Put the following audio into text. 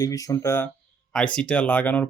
টেলিভিশনটা আইসিটা লাগানোর।